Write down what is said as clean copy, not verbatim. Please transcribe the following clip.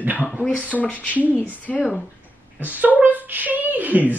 No. We have so much cheese too. So does cheese!